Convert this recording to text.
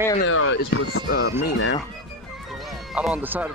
And is with me now. I'm on the side of